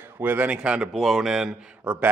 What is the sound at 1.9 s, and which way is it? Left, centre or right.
Speech, centre.